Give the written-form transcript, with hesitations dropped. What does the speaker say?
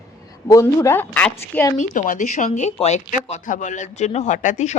বন্ধুরা, আজকে আমি তোমাদের সঙ্গে কয়েকটা কথা বলার জন্য হঠাৎই।